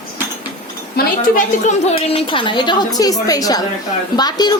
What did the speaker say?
মানে একটু ব্যতিক্রম ধরনের খানা, এটা হচ্ছে স্পেশাল বাটির।